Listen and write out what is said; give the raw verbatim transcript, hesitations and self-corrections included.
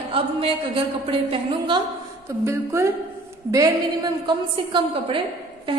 अब मैं अगर कपड़े पहनूंगा तो बिल्कुल बेयर मिनिमम, कम से कम कपड़े।